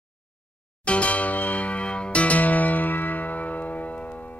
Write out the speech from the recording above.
(no speech)